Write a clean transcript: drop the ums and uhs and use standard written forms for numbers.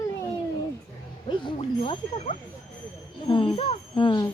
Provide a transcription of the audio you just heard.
ওই গুগলিও আছে দেখো। হুম।